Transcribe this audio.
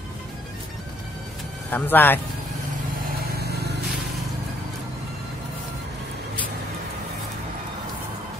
Khám dài.